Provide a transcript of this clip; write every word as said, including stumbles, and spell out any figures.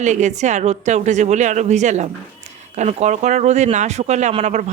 লেগেছে আর রোদটা উঠেছে বলে আরও ভিজালাম, কারণ কড়কড়া রোদে না শুকালে আমার আবার।